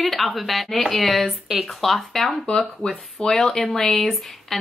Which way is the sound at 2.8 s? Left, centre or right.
Left.